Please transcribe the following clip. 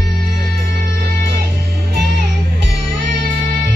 (no speech)